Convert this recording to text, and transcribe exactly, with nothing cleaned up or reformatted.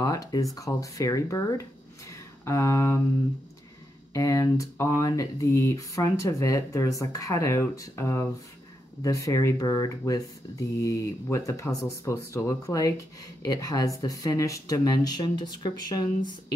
Is called Fairybird. Um, and on the front of it, there's a cutout of the fairy bird with the what the puzzle's supposed to look like. It has the finished dimension descriptions.